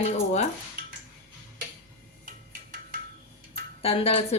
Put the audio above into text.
आणि ओवा, तांदळाचं.